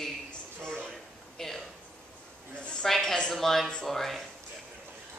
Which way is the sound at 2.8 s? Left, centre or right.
Centre.